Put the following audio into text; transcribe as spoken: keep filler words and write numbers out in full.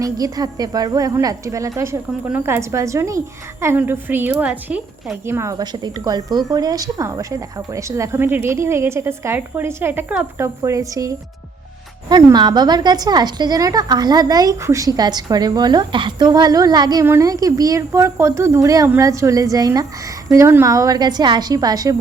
গিয়ে থাকতে পারবো। এখন রাত্রিবেলা তো আর সেরকম কোনো কাজ বাজও নেই, এখন একটু ফ্রিও আছি, তাই গিয়ে মা বাবার সাথে একটু গল্পও করে আসি, মা বাবার সাথে দেখাও করে আসি। দেখো আমি একটু রেডি হয়ে গেছি, একটা স্কার্ট পরেছি, একটা ক্রপ টপ পরেছি। আর মা বাবার কাছে আসলে যেন একটা আলাদাই খুশি কাজ করে বলো, এত ভালো লাগে, মনে হয় কি বিয়ের পর কত দূরে আমরা চলে যাই না। আমি যখন মা বাবার কাছে আসি পাশে।